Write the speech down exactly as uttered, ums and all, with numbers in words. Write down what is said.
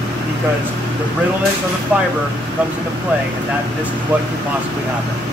because the brittleness of the fiber comes into play, and that this is what could possibly happen.